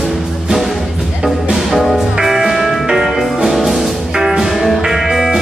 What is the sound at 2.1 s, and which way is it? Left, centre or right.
Music, centre.